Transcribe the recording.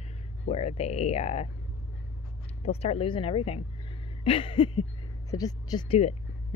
where they'll start losing everything. So just do it.